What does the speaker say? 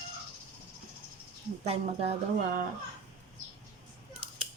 Hindi tayong magagawa.